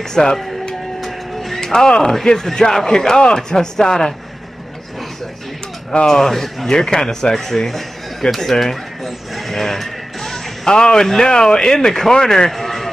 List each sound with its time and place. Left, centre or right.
0.1 s speech: left
1.0 s vehicle: centre
1.6 s speech: centre
6.0 s speech: centre
8.4 s a sound: centre
10.7 s speech: left
12.4 s a sound: centre